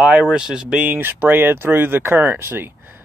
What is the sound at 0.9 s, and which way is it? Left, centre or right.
Speech, right.